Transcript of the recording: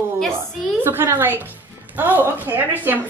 You see? So kind of like, oh, okay, I understand.